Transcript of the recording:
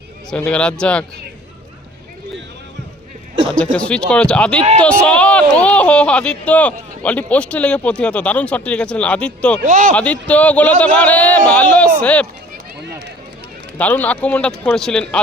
সেখান থেকে রাজ্জাককে সুইচ করেছে আদিত্য, শট, ও হো আদিত্য, বলটি পোস্টে লেগে প্রতিহত। দারুণ শটটি রেখেছিলেন আদিত্য। আদিত্য গোল হতে পারে, ভালো সেভ, দারুণ আক্রমণটা করেছিলেন।